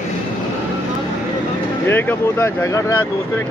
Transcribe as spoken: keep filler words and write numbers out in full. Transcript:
ये कबूतर झगड़ रहा है दूसरे।